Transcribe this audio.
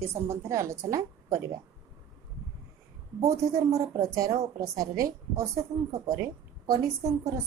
ସମ୍ବନ୍ଧରେ ଆଲୋଚନା କରିବା। ବୌଦ୍ଧ ଧର୍ମର ପ୍ରଚାର ଓ ପ୍ରସାରରେ ଅଶୋକଙ୍କ ପରେ କନିଷ୍କଙ୍କର।